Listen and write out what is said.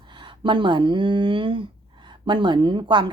มันเหมือนความ